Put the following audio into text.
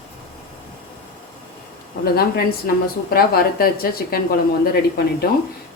அவ்வளோதான் ஃப்ரெண்ட்ஸ், நம்ம சூப்பராக வறுத்தச்ச சிக்கன் குழம்பு வந்து ரெடி பண்ணிட்டோம்.